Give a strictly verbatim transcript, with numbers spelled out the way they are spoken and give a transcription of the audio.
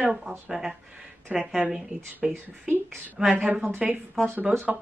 Of als we echt trek hebben in iets specifieks. Maar het hebben van twee vaste boodschappen.